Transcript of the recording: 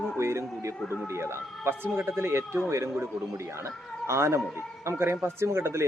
ഉയരം കൂടിയ കൊടുമുടി ഏതാണ്? പശ്ചിമഘട്ടത്തിലെ ഏറ്റവും ഉയരം കൂടിയ കൊടുമുടിയാണ് ആനമുടി. നമുക്കറിയാം പശ്ചിമഘട്ടത്തിലെ